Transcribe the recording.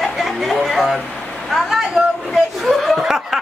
We work hard. Na lie o, we dey shoot o.